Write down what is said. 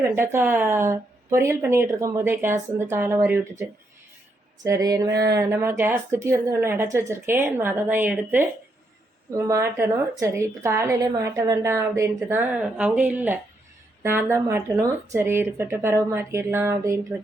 வெண்டைக்காய் பொரியல் பண்ணிகிட்டு இருக்கும்போதே கேஸ் வந்து காலை வாரி விட்டுட்டு, சரி நம்ம கேஸ் குத்தி வந்து ஒன்று அடைச்சி வச்சுருக்கேன், நம்ம அதை தான் எடுத்து மாட்டணும். சரி இப்போ காலையிலே மாட்ட வேண்டாம் அப்படின்ட்டு தான் அவங்க இல்லை, நான் தான் மாட்டணும். சரி இருக்கட்டும், பிறவு மாட்டிடலாம் அப்படின்ட்டு.